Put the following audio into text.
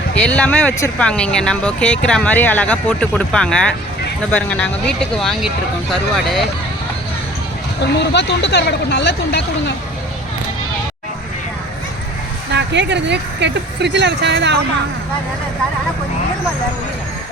எல்லாமே வச்சுருப்பாங்க இங்கே. நம்ம கேட்குற மாதிரி அழகாக போட்டு கொடுப்பாங்க. இந்த பாருங்க, நாங்கள் வீட்டுக்கு வாங்கிட்டு இருக்கோம் கருவாடு. ஒரு 100 ரூபாய் துண்டு கருவாடு கொடு, நல்ல துண்டாக கொடுங்க. நான் கேட்குறது கெட்டு ஃப்ரிட்ஜில் வச்சா ஏதாவது ஆகுமா?